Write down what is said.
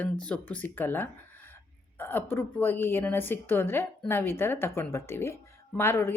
ಸೊಪ್ಪು ಸಿಕ್ಕಲ್ಲ. ಅಪರೂಪವಾಗಿ ಏನಾನ ಸಿಕ್ತು ಅಂದರೆ ನಾವು ಈ ಥರ ತಗೊಂಡು ಬರ್ತೀವಿ. ಮಾರೋರಿಗೆ.